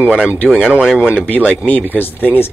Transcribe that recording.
What I'm doing. I don't want everyone to be like me, because the thing is,